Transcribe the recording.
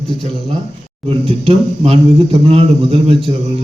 செல்லலாம். திட்டம் மாண்புமிகு தமிழ்நாடு முதலமைச்சர் அவர்கள்.